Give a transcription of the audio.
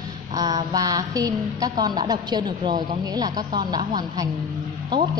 Và khi các con đã đọc chưa được rồi, có nghĩa là các con đã hoàn thành tốt.